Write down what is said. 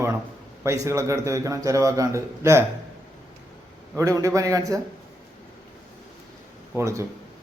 വേണം. പൈസകളൊക്കെ എടുത്ത് വെക്കണം, ചിലവാക്കാണ്ട് അല്ലേ? എവിടെ ഉണ്ടിപ്പാനി കാണിച്ച പൊളിച്ചു.